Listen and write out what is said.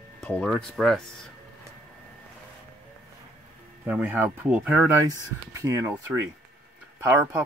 Polar Express. Then we have Pool Paradise, Piano 3. Powerpuff.